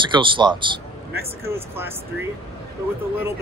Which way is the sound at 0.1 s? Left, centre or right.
Centre.